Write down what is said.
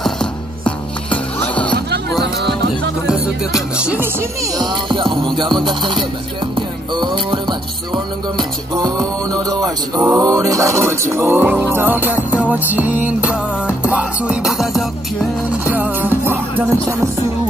Shimmy, shimmy. 뭔가만 같은 개매 우리 맞출 수 없는 걸 맞지. 너도 알지. 우리 알고 있지. 더 가까워진 건 소리보다 더 큰 건 더는 참을 수.